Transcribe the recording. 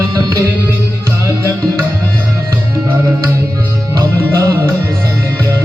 પ્રીતિ, Sajan સમ સુંદર. મમતા.